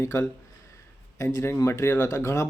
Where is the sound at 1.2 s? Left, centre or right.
Left.